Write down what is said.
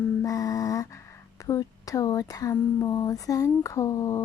มา พุทโธธัมโมสังโฆ